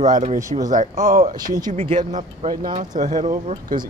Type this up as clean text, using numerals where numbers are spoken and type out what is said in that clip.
Right away, she was like, oh, shouldn't you be getting up right now to head over? Because